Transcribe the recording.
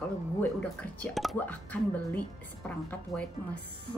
Kalau gue udah kerja, gue akan beli seperangkat white musk.